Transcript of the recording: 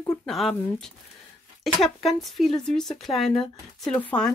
Guten Abend. Ich habe ganz viele süße kleine Zellophan.